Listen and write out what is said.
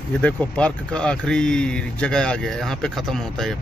ये देखो पार्क का आखिरी जगह आ गया, यहाँ पे ख़त्म होता है।